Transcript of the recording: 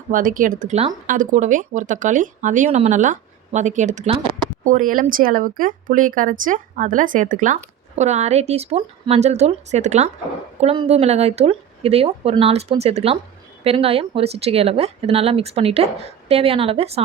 வதக்கி எடுத்துக்கலாம். அது கூடவே ஒரு தக்காளி, அதையும் நம்ம நல்லா வதக்கி எடுத்துக்கலாம். ஒரு எலுமிச்சை அளவுக்கு புளியை கரைச்சி அதில் சேர்த்துக்கலாம். ஒரு அரை டீஸ்பூன் மஞ்சள் தூள் சேர்த்துக்கலாம். குழம்பு மிளகாய் தூள் இதையும் ஒரு 4 ஸ்பூன் சேர்த்துக்கலாம். பெருங்காயம் ஒரு சிட்டிகை அளவு. இது நல்லா மிக்ஸ் பண்ணிவிட்டு தேவையான அளவு.